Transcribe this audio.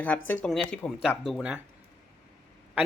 นะครับ ซึ่งตรงเนี้ยที่ผมจับดูนะ